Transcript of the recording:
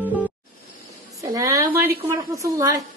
السلام عليكم ورحمة الله.